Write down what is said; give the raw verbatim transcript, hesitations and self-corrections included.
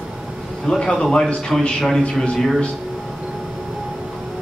And look how the light is coming shining through his ears.